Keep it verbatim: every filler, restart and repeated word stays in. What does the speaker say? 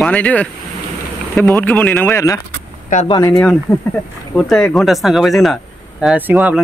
बानायदो। बे बहुत गोबाव नेनांबाय आरो ना कार्ड बानायनायावनो, गथाय एक घन्टासो थांखाबाय जोंना। सिङाव हाबलां।